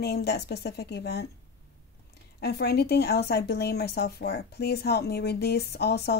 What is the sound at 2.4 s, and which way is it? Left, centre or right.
Speech, left.